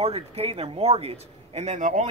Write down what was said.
Order to pay their mortgage, and then the only